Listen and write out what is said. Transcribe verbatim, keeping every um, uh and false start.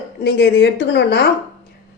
நீங்கள் இதை எடுத்துக்கணுன்னா.